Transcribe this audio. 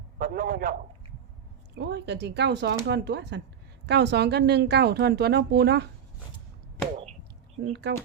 ผมต้องมาจับ โอ้ยก็สิ92ท่อนตัวซั่น92กับ19ท่อนตัวเนาะปู่เนาะ เก้า